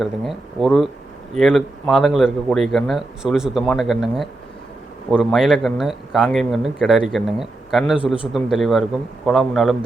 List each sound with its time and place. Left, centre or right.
0.0 s speech: centre